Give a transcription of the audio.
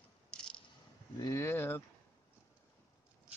Привет.